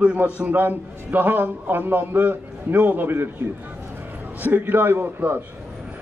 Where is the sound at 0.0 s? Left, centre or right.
Centre.